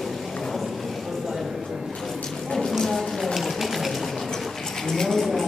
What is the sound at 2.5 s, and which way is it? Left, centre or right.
Clip-clop, centre.